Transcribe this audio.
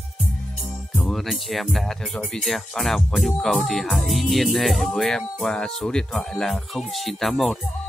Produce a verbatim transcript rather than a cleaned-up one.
Cảm ơn anh chị em đã theo dõi video. Bác nào có nhu cầu thì hãy liên hệ với em qua số điện thoại là không chín tám một.